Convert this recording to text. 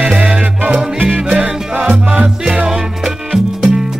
Con inmensa pasión.